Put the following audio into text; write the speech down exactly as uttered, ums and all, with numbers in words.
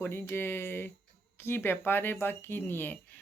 করি যে কি ব্যাপারে বা কি নিয়ে।